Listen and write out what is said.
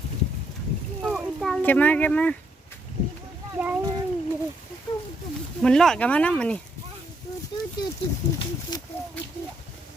เก็บมาเก็บมา มันหลอดกันมาน้ำมันนี่